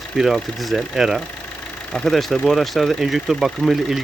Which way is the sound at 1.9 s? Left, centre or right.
Centre.